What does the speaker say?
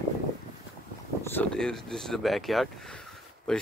So this is the backyard, but